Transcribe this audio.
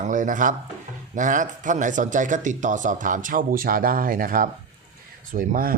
เลยนะครับนะฮะท่านไหนสนใจก็ติดต่อสอบถามเช่าบูชาได้นะครับ สวยมาก